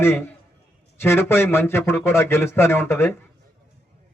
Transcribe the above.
చెడుపై మంచి ఎప్పుడు కూడా గెలుస్తానే ఉంటది.